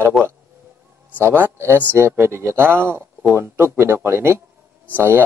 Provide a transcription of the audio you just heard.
Sahabat SYP Digital, untuk video kali ini saya